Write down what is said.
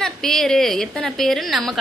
பேர், எத்தனை பேருன்னு நம்ம.